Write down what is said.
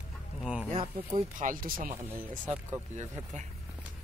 यहाँ पे कोई फालतू सामान नहीं है, सबका उपयोग होता है।